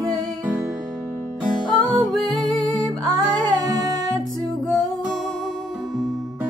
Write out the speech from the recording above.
Came. Oh, babe, I had to go.